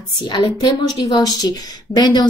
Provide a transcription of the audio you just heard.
Ale te możliwości będą